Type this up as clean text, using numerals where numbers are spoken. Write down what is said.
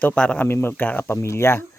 Para kami magkakapamilya.